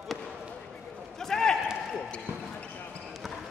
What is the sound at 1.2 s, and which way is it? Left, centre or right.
Run, centre.